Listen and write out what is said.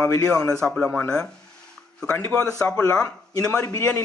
வெளியே வாங்கினது சாப்பிடலாமான்னு. ஸோ கண்டிப்பாக வந்து சாப்பிட்லாம். இந்த மாதிரி பிரியாணி.